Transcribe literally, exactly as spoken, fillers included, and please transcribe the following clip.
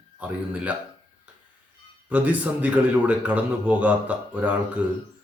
അറിയുന്നില്ല. പ്രതിസന്ധികളിലൂടെ കടന്നു പോകാത്ത ഒരാൾക്ക്.